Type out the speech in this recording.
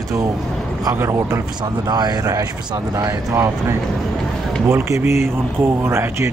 तो अगर होटल पसंद ना आए, रहाइश पसंद ना आए, तो आपने बोल के भी उनको रहाइश।